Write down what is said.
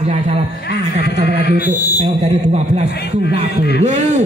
Ya salah. Angka bertambah lagi untuk Peong jadi 12-20.